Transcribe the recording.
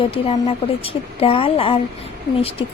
রান্না করেছি ডাল আর মিষ্টি।